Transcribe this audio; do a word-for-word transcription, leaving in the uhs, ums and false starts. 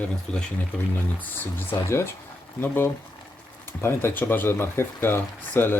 Więc tutaj się nie powinno nic zadziać, no bo pamiętać trzeba, że marchewka, seler.